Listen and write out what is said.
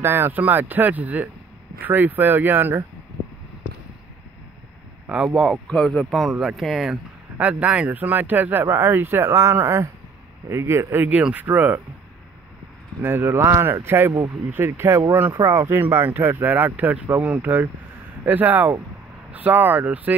Down, somebody touches it, tree fell yonder. I walk close up on it as I can. That's dangerous. Somebody touch that right there, you see that line right there? It'll get them struck. And there's a line, a cable, you see the cable run across, anybody can touch that. I can touch it if I want to. That's how sorry the city.